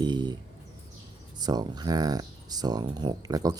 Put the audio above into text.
2526 แล้วก็